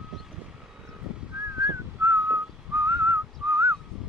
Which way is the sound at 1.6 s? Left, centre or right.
Right.